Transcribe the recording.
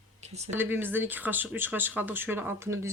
Muhallebimizden 2 kaşık 3 kaşık aldık. Şöyle altını.